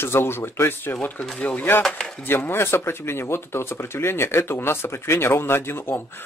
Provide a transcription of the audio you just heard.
Залуживать. То есть, вот как сделал я, где мое сопротивление, вот это вот сопротивление, это у нас сопротивление ровно 1 Ом.